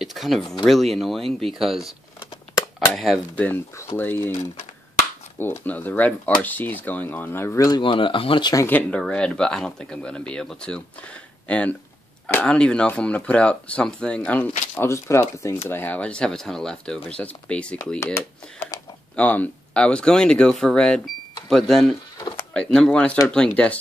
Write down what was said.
It's kind of really annoying because I have been playing, well, no, the red RC's going on, and I really want to try and get into red, but I don't think I'm going to be able to. And I don't even know if I'm going to put out something. I'll just put out the things that I have. I just have a ton of leftovers. That's basically it. I was going to go for red, but then, number one, I started playing Destiny.